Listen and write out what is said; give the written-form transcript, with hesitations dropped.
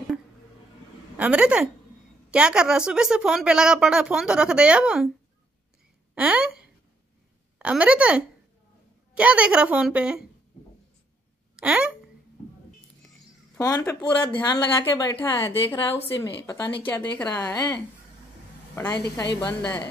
अमृत क्या कर रहा है? सुबह से फोन पे लगा पड़ा, फोन तो रख दे अब। हैं अमृत, क्या देख रहा फोन पे? हैं? फोन पे पूरा ध्यान लगा के बैठा है, देख रहा है उसी में, पता नहीं क्या देख रहा है। पढ़ाई लिखाई बंद है।